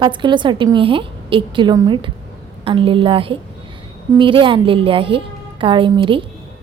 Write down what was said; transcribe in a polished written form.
5 किलोसाठी मी हे 1 किलो मीठ आणलेलं आहे. मिरे आणलेले आहे, काळे मिरी.